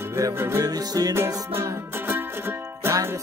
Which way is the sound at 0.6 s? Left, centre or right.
Right.